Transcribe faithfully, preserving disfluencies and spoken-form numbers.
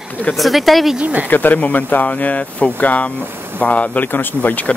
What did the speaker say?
Teďka tady, Co teď tady vidíme? Teďka tady momentálně foukám velikonoční vajíčka.